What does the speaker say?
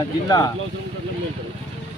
జిల్లా.